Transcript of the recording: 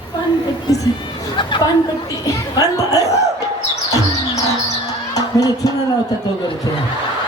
पानपट्टी सर, पानपट्टी. म्हणजे चुना लावतात वगैरे ते.